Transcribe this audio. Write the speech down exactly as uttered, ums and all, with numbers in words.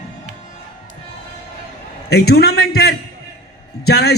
এই টুর্নামেন্টের যারা।